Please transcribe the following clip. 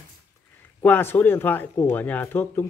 Qua số điện thoại của nhà thuốc chúng.